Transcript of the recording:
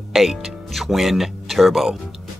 8 twin turbo.